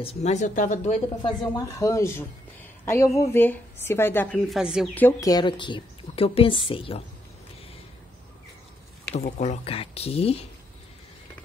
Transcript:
Mas eu tava doida pra fazer um arranjo. Aí eu vou ver se vai dar pra me fazer o que eu quero aqui, o que eu pensei, ó. Eu vou colocar aqui.